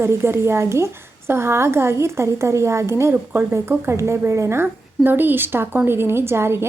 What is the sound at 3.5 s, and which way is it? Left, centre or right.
A woman's voice, right.